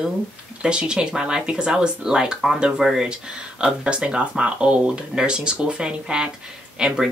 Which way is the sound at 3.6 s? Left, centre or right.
Right.